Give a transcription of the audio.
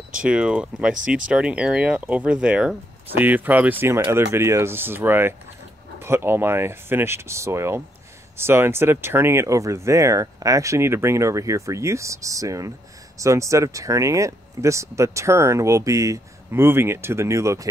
to my seed starting area over there. So you've probably seen in my other videos, this is where I put all my finished soil. So instead of turning it over there, I actually need to bring it over here for use soon. So instead of turning it, the turn will be moving it to the new location.